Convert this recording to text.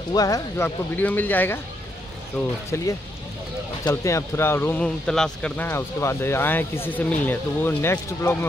हुआ है, जो आपको वीडियो मिल जाएगा। तो चलिए चलते हैं, अब थोड़ा रूम वूम तलाश करना है, उसके बाद आए हैं किसी से मिलने, तो वो नेक्स्ट ब्लॉग में।